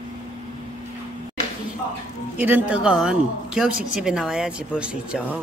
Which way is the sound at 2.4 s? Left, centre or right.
Centre.